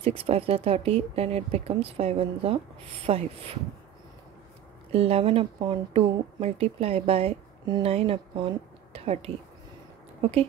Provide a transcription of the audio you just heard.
6 5 are 30, then it becomes 5 1 are 5. 11 upon 2 multiply by 9 upon 30. Okay.